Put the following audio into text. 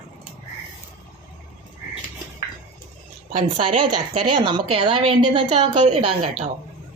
പഞ്ചസാരയോ ചക്കരയോ നമുക്ക് ഏതാ വേണ്ടിയെന്ന് വെച്ചാൽ അതൊക്കെ ഇടാം കേട്ടോ.